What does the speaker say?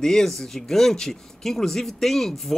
Gigante, que inclusive tem